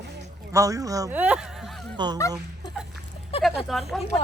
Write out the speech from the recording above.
เมาอยู่ครับ เมาครับ เจ้าก็สอนความ